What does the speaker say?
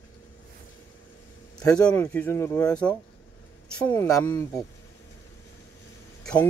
대전을 기준으로 해서 충남북,